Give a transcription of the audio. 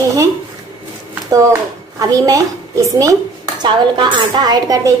हैं। तो अभी मैं इसमें चावल का आटा ऐड कर देती।